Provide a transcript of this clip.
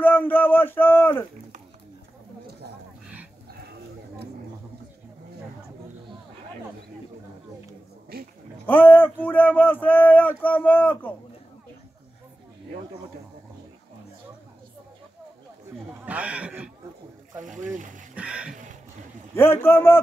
Ngabahlale. Ayefune maseya qamako. Yeqama.